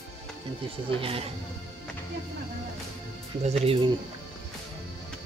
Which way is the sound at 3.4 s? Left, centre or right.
Right.